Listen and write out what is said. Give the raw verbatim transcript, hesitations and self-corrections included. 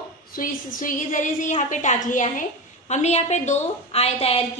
सुई सुई के जरिए से यहाँ पे टाक लिया है। हमने यहाँ पे दो आय तैयार की।